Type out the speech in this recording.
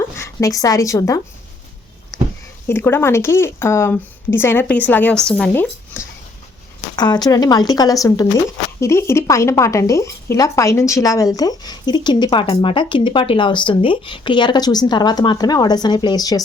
Next sari చూద్దాం. ఇది కూడా మనకి డిజైనర్ పీస్ లాగే వస్తుందండి. చూడండి, మల్టీ కలర్స్ ఉంటుంది. ఇది పైన పార్ట్ అండి. ఇలా పైనుంచి ఇలా వెళ్తే ఇది కింది పార్ట్ అనమాట. కింది పార్ట్ ఇలా వస్తుంది. క్లియర్గా చూసిన తర్వాత మాత్రమే ఆర్డర్స్ అనేవి ప్లేస్.